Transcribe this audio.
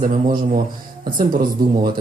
Де ми можемо над цим пороздумувати.